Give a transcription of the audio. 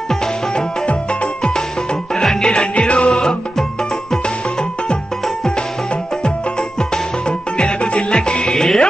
రండి రండిరో మెదకు జిల్లకి. ఏ.